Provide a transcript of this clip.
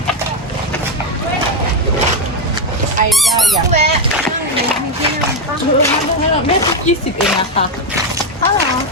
ไอได้อยาก แวะ แม่20เองนะคะ อ๋อเหรอ